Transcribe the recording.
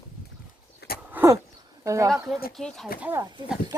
내가 그래도 길 잘 찾아왔지, 자기야?